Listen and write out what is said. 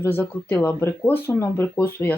Вже закрутила абрикосу, на абрикосу я